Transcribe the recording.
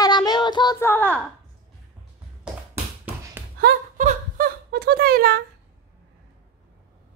太郎被我偷走了！啊！我偷太郎。